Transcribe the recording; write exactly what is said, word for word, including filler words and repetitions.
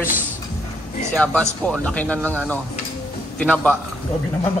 Si Abbas po, laki na ng ano, tinaba. Grabe naman.